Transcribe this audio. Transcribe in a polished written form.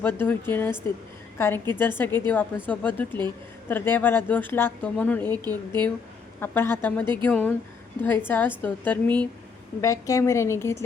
धुवायचे नसते, कारण की जर सगळे देव आपण सोबत धुतले तर देवाला दोष लागतो, म्हणून एक एक देव आपण हातामध्ये घेऊन धुवायचा असतो. तर मी बॅक कॅमेऱ्याने घेतले.